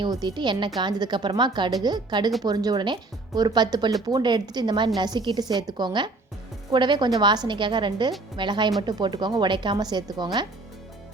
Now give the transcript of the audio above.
ஊற்றிட்டு எண்ணெய் காஞ்சதுக்கப்புறமா கடுகு பொரிஞ்ச உடனே ஒரு 10 பல்லு பூண்டை எடுத்துகிட்டு இந்த மாதிரி நசுக்கிட்டு சேர்த்துக்கோங்க. கூடவே கொஞ்சம் வாசனைக்காக 2 மிளகாய் மட்டும் போட்டுக்கோங்க, உடைக்காமல் சேர்த்துக்கோங்க.